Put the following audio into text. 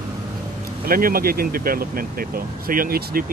Alam niyo magiging development nito. So yung HDP.